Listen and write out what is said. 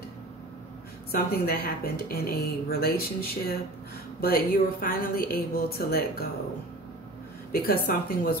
Something that happened in a relationship, but you were finally able to let go because something was